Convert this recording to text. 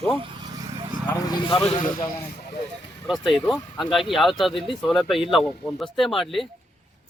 ಸಾರ್ವಜನಿಕ ರಸ್ತೆ ಇದು. ಹಂಗಾಗಿ ಯಾವ ಥರದಲ್ಲಿ ಸೌಲಭ್ಯ ಇಲ್ಲ. ಒಂದು ರಸ್ತೆ ಮಾಡಲಿ.